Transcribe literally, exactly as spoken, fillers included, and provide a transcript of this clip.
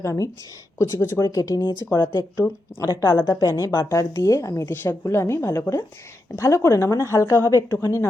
আমি কুচি কুচি করে কেটে নিয়েছি। কড়াতে একটু আর একটা আলাদা প্যানে বাটার দিয়ে আমি মেথি শাকগুলো আমি ভালো করে, ভালো করে না মানে হালকাভাবে একটুখানি।